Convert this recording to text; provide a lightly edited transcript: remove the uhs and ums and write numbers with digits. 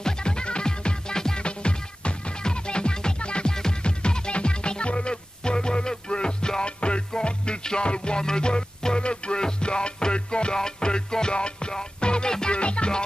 Well, the breast stop, pick up the child woman. Well, the breast stop, pick up, pick up, well, the breast stop.